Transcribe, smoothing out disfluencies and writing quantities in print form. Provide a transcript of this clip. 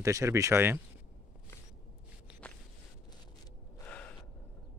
দেশের বিষয়ে।